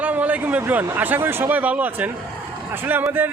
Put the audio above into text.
আসসালামু আলাইকুম এভরিওয়ান, আশা করি সবাই ভালো আছেন। আসলে আমাদের